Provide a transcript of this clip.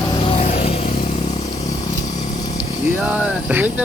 Ja,